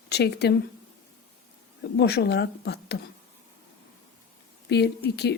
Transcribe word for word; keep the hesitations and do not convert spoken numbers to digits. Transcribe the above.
Çektim. Boş olarak battım. bir, iki,